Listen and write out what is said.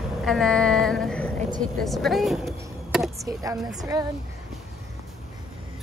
And then I take this right, can't skate down this road.